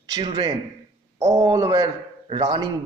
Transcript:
Children all were running.